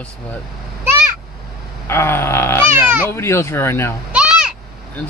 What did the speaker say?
But yeah, no videos for right now. And